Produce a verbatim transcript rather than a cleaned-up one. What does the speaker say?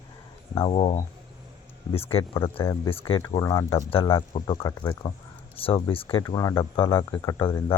ನಾವು ಬಿಸ್ಕೆಟ್ ಬರುತ್ತೆ, ಬಿಸ್ಕೆಟ್ಗಳ್ನ ಡಬ್ಬದಲ್ಲಿ ಹಾಕ್ಬಿಟ್ಟು ಕಟ್ಟಬೇಕು. ಸೊ ಬಿಸ್ಕೆಟ್ಗಳ್ನ ಡಬ್ಬದಲ್ಲಿ ಹಾಕಿ ಕಟ್ಟೋದ್ರಿಂದ.